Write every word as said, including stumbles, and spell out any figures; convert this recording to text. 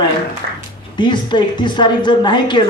आहे. तीस ते एकतीस तारीख जर नाही केलं.